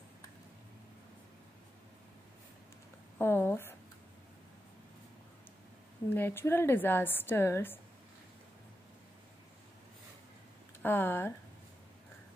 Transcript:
Of natural disasters are.